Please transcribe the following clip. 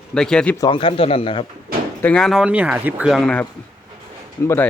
ได้แค่ 12 คันเท่านั้นนะครับ แต่งานเฮามันมี 50 เครื่องนะครับ มันบ่ได้